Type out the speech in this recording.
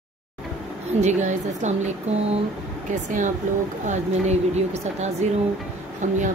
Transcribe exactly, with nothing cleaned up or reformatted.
हाँ जी गाइस, अस्सलाम वालेकुम। कैसे हैं आप लोग? आज मैं नई वीडियो के साथ हाजिर हूँ। हम यहाँ।